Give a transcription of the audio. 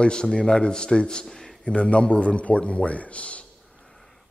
Place in the United States in a number of important ways.